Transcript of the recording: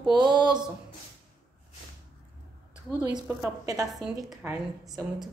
Culposo. Tudo isso por um pedacinho de carne. Isso é muito.